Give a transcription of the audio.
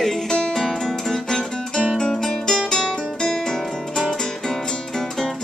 (no speech)